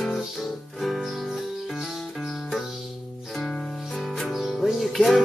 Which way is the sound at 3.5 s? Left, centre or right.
Centre.